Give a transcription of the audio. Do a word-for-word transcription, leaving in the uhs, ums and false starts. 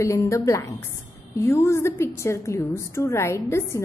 Fill in the blanks. Use the picture clues to write the.